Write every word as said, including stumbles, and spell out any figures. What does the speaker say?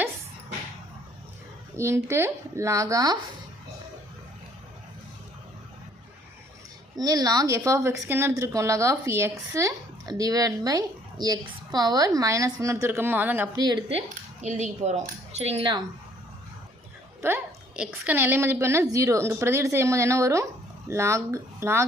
Into log of, இங்கே lock F of எக்ஸ்க்கு என்ன எடுத்துருக்கோம்? Log of x divide by x power minus one எடுத்துருக்கோமோ, அதாங்க அப்படியே எடுத்து எழுதிக்க போகிறோம், சரிங்களா? இப்போ எக்ஸ்க்கான எல்லை மதிப்பு என்ன? ஜீரோ. இங்கே பிரதியீடு செய்யும் போது என்ன வரும்? Log log.